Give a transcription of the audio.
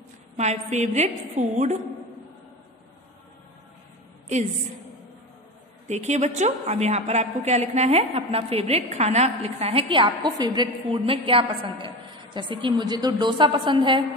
My favourite food is. देखिए बच्चों, अब यहाँ पर आपको क्या लिखना है, अपना फेवरेट खाना लिखना है कि आपको फेवरेट फूड में क्या पसंद है। जैसे कि मुझे तो डोसा पसंद है।